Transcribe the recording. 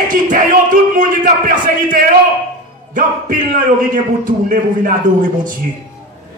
Pèsekite yo, tout moun ki t ap pèsekite yo, gen anpil nan yo ki gen pou tounen pou vin adore Bondye.